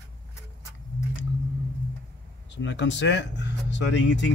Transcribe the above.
Som dere kan se, så er det ingenting.